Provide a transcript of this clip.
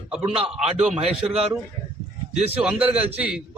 అప్పుడున్న ఆర్డీఓ మహేశ్వర్ గారు, జేసీ అందరు కలిసి.